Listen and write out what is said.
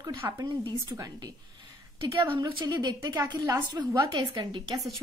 Could happen in these two country. ठीक है, अब हम लोग चलिए देखते हैं कि आखिर लास्ट में हुआ क्या इस कंट्री, क्या सच।